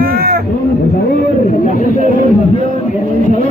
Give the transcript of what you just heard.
Por favor, la gente de organización, organizador.